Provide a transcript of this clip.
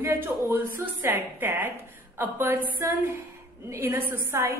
WHO also said that a person in a society.